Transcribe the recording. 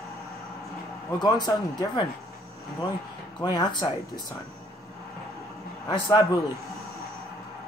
We're going something different. I'm going outside this time. I slap bully.